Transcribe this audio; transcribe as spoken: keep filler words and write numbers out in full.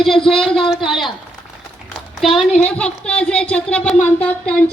जोरदार टाळ्या, कारण हे फक्त जे छत्रपती मानतात त्यांच्या.